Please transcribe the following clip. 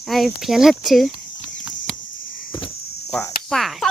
આ ફેલ જ છે. પાસ. પાસ.